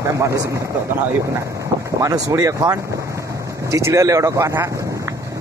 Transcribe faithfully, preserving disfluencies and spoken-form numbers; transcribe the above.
ᱢᱟᱱᱩᱥ ᱱᱤᱛᱚᱜ ᱫᱚ ᱱᱟᱦᱟᱜ ᱦᱩᱭᱩᱜ ᱠᱟᱱᱟ ᱢᱟᱱᱩᱥ ᱢᱩᱲᱤᱭᱟᱹ ᱠᱷᱚᱱ ᱪᱤᱪᱲᱟᱹ ᱞᱮ ᱚᱰᱚᱠᱚᱜᱼᱟ ᱱᱟᱦᱟᱜ।